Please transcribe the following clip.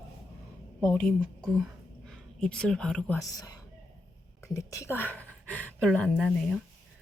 머리 묶고 입술 바르고 왔어요. 근데 티가 별로 안 나네요.